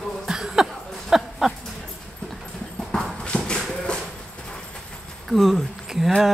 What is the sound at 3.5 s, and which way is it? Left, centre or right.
Shuffle, centre.